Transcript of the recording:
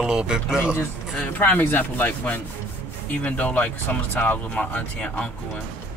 A little bit better. I mean, just a prime example, like when, even though like some of the time I was with my auntie and uncle and